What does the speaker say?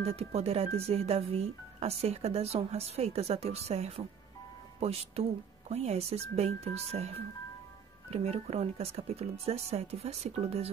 Te poderá dizer Davi acerca das honras feitas a teu servo? Pois tu conheces bem teu servo. 1 Crônicas, capítulo 17, versículo 18.